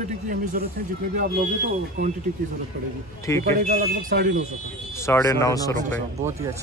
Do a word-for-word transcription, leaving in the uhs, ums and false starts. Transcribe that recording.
की हमें जरूरत है, जितने भी आप लोगे तो क्वांटिटी की जरूरत पड़ेगी। ठीक है। पड़ेगा लगभग साढ़े नौ सौ का। साढ़े नौ सौ रुपये। बहुत ही अच्छा।